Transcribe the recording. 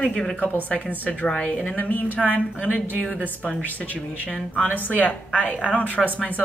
Gonna give it a couple seconds to dry, and in the meantime, I'm gonna do the sponge situation. Honestly, I don't trust myself.